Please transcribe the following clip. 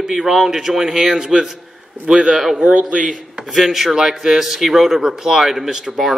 Be wrong to join hands with a worldly venture like this. He wrote a reply to Mr.